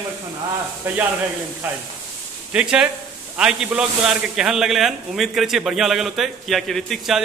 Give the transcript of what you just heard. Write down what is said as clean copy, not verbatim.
खाना तैयार भए गेलै खाइ। ठीक छै, आइ की ब्लॉग तोरा आरके केहन लगलै हन? उम्मीद करै छियै बढ़िआँ लगल होतै, कियाकि ऋतिक चा।